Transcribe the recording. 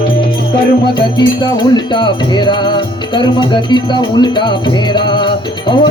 कर्मगतीचा उलटा फेरा, कर्मगतीचा उलटा फेरा. अहो.